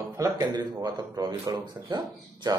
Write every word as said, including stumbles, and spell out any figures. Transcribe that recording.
फलक केंद्रित होगा तो प्रभावी कणों की संख्या चार।